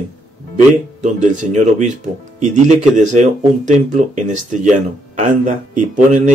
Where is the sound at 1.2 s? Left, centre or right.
Right.